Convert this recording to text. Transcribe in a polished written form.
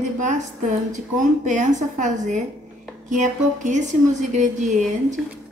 Bastante, compensa fazer, que é pouquíssimos ingredientes.